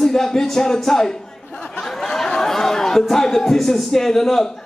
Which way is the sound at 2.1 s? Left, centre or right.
Centre.